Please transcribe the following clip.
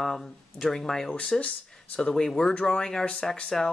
during meiosis. So the way we're drawing our sex cell.